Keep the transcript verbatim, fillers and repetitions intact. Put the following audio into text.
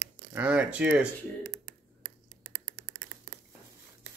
All right, cheers. Cheers.